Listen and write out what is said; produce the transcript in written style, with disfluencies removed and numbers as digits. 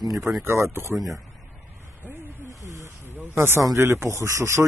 Не паниковать, то хуйня. На самом деле похуй, что.